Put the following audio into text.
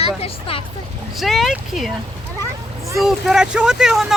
Це ж так. Джекі? Супер, а чого ти його на